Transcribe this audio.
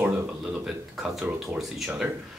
Sort of a little bit cutthroat towards each other.